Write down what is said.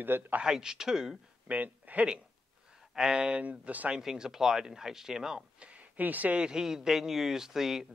That a H2 meant heading, and the same things applied in HTML. He said he then used the